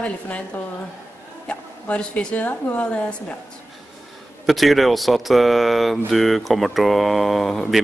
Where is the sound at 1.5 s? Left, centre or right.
Centre.